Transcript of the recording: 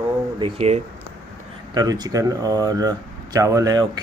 देखिए तरु चिकन और चावल है और।